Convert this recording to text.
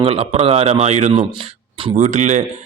അപ്രകാരമായിരുന്നു. വീട്ടിലെ